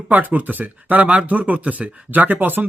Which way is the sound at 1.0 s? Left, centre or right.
Right.